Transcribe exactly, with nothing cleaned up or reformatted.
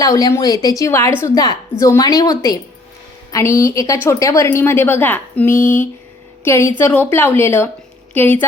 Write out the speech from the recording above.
लावल्यामुळे त्याची वाढसुद्धा जोमाने होते. आणि एका छोट्या बरणीमध्ये बघा, मी केळीचं रोप लावलेलं, केळीचा.